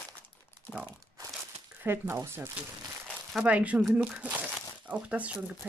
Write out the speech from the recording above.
Ja, gefällt mir auch sehr gut. Habe eigentlich schon genug, auch das schon gepackt.